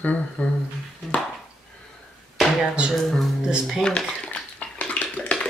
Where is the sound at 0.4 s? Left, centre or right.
Left.